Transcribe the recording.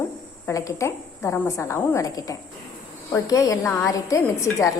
விளக்கிட்டேன், கரம் மசாலாவும் விளக்கிட்டேன். ஓகே, எல்லாம் ஆறிட்டு மிக்சி ஜாரில்.